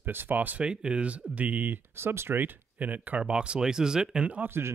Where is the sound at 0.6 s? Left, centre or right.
Centre.